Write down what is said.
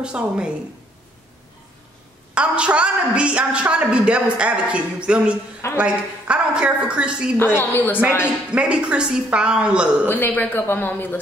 Soulmate. I'm trying to be devil's advocate, you feel me? Like, I don't care for Chrissy, but maybe Chrissy found love. When they break up, I'm on Mila's